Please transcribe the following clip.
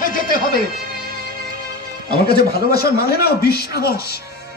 যেতে হবে। আমার কাছে ভালোবাসার মানে না বিশ্বাস।